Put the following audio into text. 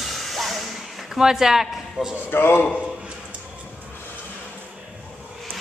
Come on, Zach. Let's go.